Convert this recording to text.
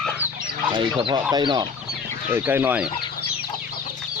ให้เฉพาะไก่นอก เอ้ย ไก่น้อย